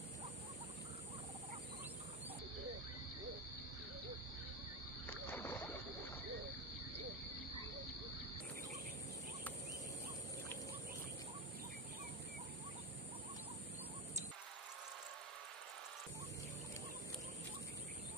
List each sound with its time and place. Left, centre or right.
5.1 s rowboat: centre